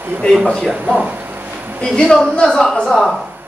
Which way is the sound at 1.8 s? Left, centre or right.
Centre.